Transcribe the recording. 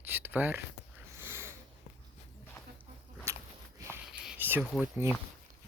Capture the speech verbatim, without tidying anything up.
Четвер. Сьогодні.